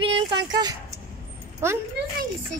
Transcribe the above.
Binelim kanka. Lan. Hangisi?